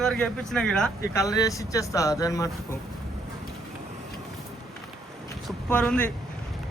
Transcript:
వరకు చేయించిన కూడా ఈ కలర్ చేసి ఇచ్చేస్తా. దాని మటుకు సూపర్ ఉంది.